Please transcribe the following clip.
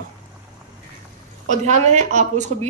और ध्यान रहे आपको इसको।